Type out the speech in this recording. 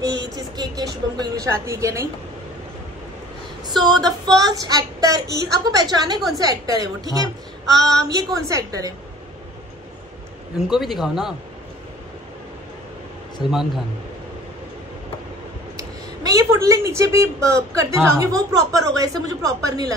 चीज के शुभम को इंग्लिश आती है कि नहीं। So the first actor is, आपको पहचाने कौन से एक्टर है वो, ठीक है? ये कौन से एक्टर है? उनको भी दिखाओ ना, सलमान खान। मैं ये फोटो लिंक नीचे भी करते जाऊंगी, वो प्रॉपर होगा, ऐसे मुझे प्रॉपर नहीं लग।